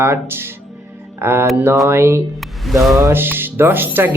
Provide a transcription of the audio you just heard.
8, 9, 10, 10টা।